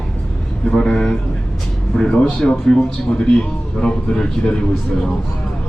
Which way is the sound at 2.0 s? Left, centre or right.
Centre.